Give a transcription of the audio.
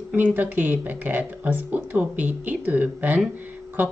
Mint a képeket. Az utóbbi időben.